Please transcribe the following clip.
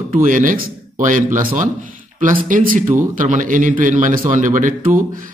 Two n x y n plus one plus nC two, তার মানে n into n minus one divided two।